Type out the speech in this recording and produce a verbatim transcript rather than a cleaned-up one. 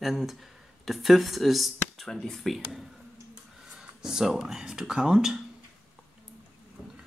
And the fifth is twenty-three. So I have to count.